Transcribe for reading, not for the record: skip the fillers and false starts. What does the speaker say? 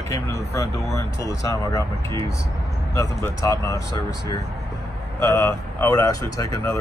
Came into the front door until the time I got my keys. Nothing but top-notch service here. I would actually take another.